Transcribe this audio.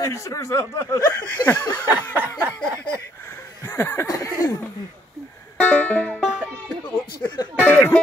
He sure as hell does. Whoops.